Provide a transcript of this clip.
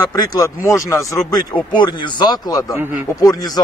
Наприклад, можна зробити опорні закладам, опорні.